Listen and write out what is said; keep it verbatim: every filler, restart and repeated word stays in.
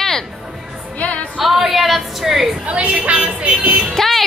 Yeah, that's true. Oh yeah, that's true. Alicia, come and see. Okay.